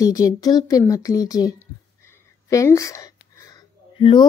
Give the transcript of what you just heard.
लीजिए, दिल पे मत लीजिए। फ्रेंड्स, लोग।